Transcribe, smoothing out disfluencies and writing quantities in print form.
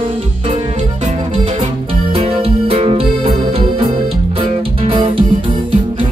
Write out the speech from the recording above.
(no speech)